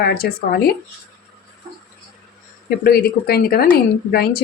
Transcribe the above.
Add చేసుకోవాలి. ఇప్పుడు ఇది కుక్ అయింది కదా, నేను బ్రైన్.